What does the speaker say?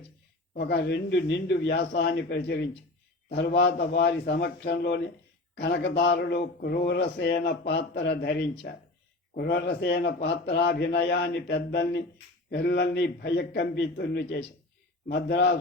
ఒక రెండు నిండు వ్యాసాన్ని ప్రచురించి తరువాత వారి సమక్షంలోనే కనకధారలో క్రూరసేన పాత్ర ధరించారు. క్రూరసేన పాత్రాభినయాన్ని పెద్దల్ని పిల్లల్ని భయకంపితుల్ని చేశారు. మద్రాసు.